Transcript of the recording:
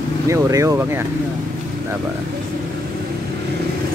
Ini Oreo Bang ya? Kenapa?